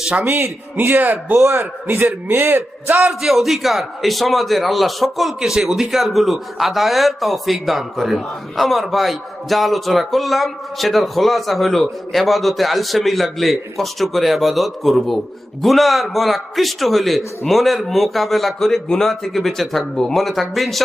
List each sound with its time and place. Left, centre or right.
0.2 s speech: right
3.1 s a man's voice: centre